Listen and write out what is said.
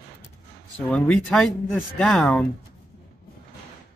So when we tighten this down,